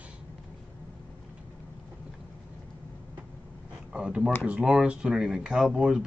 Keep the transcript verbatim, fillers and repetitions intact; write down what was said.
Uh, DeMarcus Lawrence, two ninety-nine Cowboys.